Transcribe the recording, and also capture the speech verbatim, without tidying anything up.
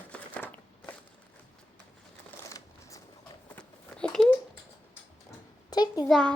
Bakın. Çok güzel.